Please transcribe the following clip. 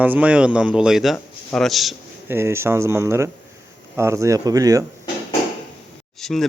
Şanzıman yağından dolayı da araç şanzımanları arıza yapabiliyor. Şimdi